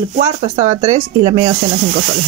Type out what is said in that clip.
El cuarto estaba a 3 y la media docena 5 soles.